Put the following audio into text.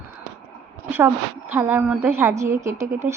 সব থালার মধ্যে সাজিয়ে কেটে কেটে।